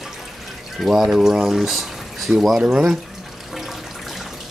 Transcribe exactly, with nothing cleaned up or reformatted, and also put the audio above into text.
The water runs. See the water running?